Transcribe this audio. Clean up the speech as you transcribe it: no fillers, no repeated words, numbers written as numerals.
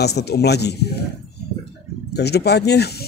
Snad omladí. Každopádně.